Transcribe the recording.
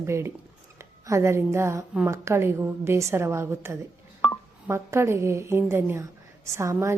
ಬೇಡಿ, ಅದರಿಂದ ಮಕ್ಕಳಿಗೂ ಬೇಸರವಾಗುತ್ತದೆ. ಮಕ್ಕಳಿಗೆ ಇಂದಿನ ಸಾಮಾಜಿಕ.